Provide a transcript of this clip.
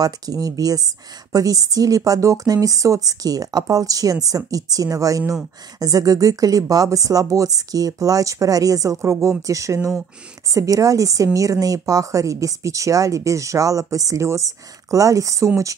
Небес. Повестили под окнами соцкие ополченцам идти на войну. Загыгыкали бабы слободские, плач прорезал кругом тишину. Собирались мирные пахари, без печали, без жалоб и слез, клали в сумочки.